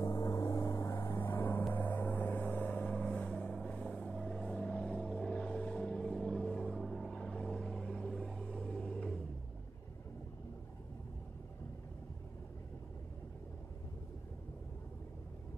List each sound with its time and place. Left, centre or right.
0.0 s vehicle: left
1.0 s vehicle: left; by 9.2 s centre